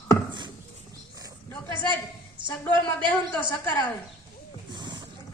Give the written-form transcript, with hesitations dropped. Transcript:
Doctor સાહેબ, સગડોળમાં બેહું ને તો ચક્કર આવે.